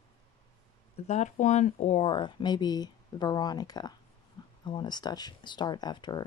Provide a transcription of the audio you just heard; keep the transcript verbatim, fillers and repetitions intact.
That one or maybe Veronica. I want to start, start after.